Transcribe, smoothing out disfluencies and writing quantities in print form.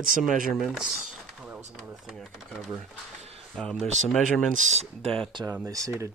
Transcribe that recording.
Some measurements. Oh, that was another thing I could cover. There's some measurements that they say to